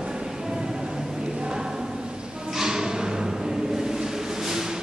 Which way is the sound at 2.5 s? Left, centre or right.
Centre.